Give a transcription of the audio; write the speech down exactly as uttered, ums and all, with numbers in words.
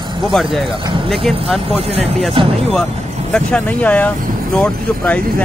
वो बढ़ जाएगा। लेकिन अनफॉर्चुनेटली ऐसा नहीं हुआ, नक्शा नहीं आया। प्लॉट की जो प्राइजेज हैं।